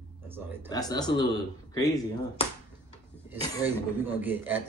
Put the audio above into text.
That's all they talk That's a little crazy, huh? It's crazy, but we're gonna get at